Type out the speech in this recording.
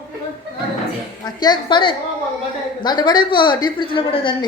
ఆ కేక్ పడే బడే పడే పో, డీప్ ఫ్రిడ్జ్లో పడేదాన్ని.